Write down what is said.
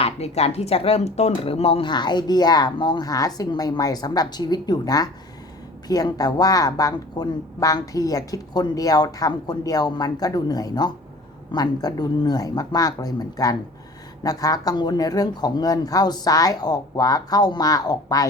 ในการที่จะเริ่มต้นหรือมองหาไอเดีย มองหาสิ่งใหม่ ๆสำหรับชีวิตอยู่นะ เพียงแต่ว่าบางคนบางทีคิดคนเดียวทำคนเดียวมันก็ดูเหนื่อยเนาะ มันก็ดูเหนื่อยมากๆเลยเหมือนกัน นะคะ กังวลในเรื่องของเงินเข้าซ้ายออกขวาเข้ามาออกไป